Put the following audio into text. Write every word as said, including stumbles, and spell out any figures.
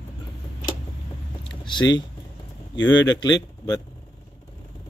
See, you hear the click, but